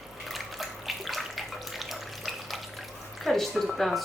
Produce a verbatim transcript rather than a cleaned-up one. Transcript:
Karıştırdıktan